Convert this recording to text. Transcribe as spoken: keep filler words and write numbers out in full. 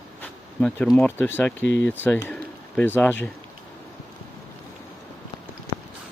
Натюрморти всякі і цей пейзажі.